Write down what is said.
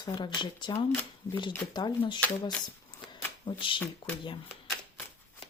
Сферах життя більш детально, що вас очікує.